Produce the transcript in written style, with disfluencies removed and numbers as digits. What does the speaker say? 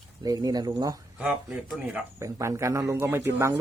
เลขนี้นะลุงเนาะ ครับเลขตัวนี้ละ แบ่งปันกันเนาะลุงก็ไม่ปิดบัง